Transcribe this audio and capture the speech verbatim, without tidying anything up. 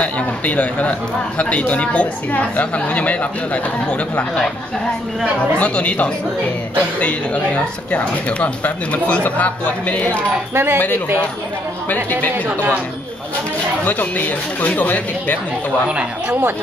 อย่างผมตีเลยก็ได้ถ้าตีตัวนี้ปุ๊บแล้วทางนู้นยังไม่ได้รับเรื่องอะไรแต่ผมบวกด้วยพลังก่อน เมื่อตัวนี้ต่อโจมตีหรืออะไรนะสักอย่างเดี๋ยวก่อนแป๊บหนึ่งมันฟื้นสภาพตัวที่ไม่ได้ ไม่ไม่ ไม่ได้ลงล่างไม่ได้ติดเบฟหนึ่งตัว เมื่อโจมตีฟื้นตัวไม่ได้ติดเบฟหนึ่งตัว เท่าไหร่ครับ ทั้งหมด